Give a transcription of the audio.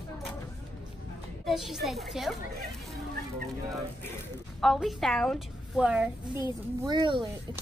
Then she said two. All we found were these really